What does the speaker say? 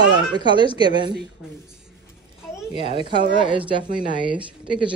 The color's given. Sequins. Yeah, the color is definitely nice. I think it's